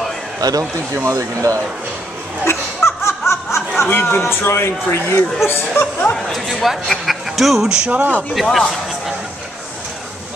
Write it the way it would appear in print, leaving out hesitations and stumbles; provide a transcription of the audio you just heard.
I don't think your mother can die. We've been trying for years. To do what? Dude, shut up. You off.